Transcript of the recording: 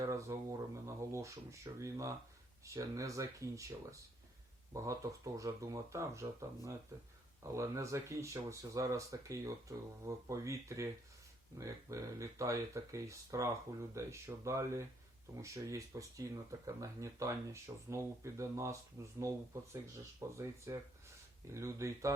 Раз говоримо, наголошуємо, що війна ще не закінчилась. Багато хто вже думає, та вже там, знаєте, але не закінчилося. Зараз такий от в повітрі, ну, якби літає такий страх у людей, що далі, тому що є постійно таке нагнітання, що знову піде наступ, знову по цих же ж позиціях. І люди і так.